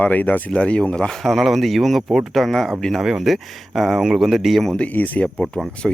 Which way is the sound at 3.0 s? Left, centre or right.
Centre.